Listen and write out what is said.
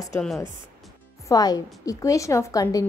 Elastomers. 5. Equation of continuity.